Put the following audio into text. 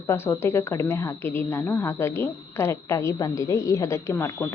ಸ್ವಲ್ಪ ಸೌತೆಕಾಯಿ ಕಡಿಮೆ ಹಾಕಿದ್ದೀನಿ ನಾನು, ಹಾಗಾಗಿ ಕರೆಕ್ಟಾಗಿ ಬಂದಿದೆ. ಈ ಹದಕ್ಕೆ ಮಾಡಿಕೊಂಡ್ರೆ.